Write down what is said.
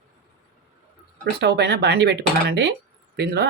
ఇప్పుడు స్టవ్ పైన బాండి పెట్టుకున్నానండి. ఇప్పుడు ఇందులో